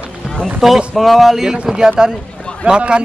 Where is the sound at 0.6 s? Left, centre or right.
Centre.